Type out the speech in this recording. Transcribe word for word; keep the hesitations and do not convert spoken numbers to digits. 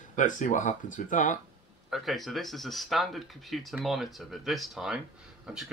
Let's see what happens with that. Okay, so this is a standard computer monitor, but this time I'm just